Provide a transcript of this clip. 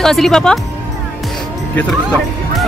असली पापा? केसर पिस्ता।